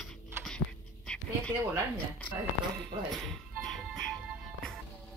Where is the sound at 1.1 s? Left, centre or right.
Left.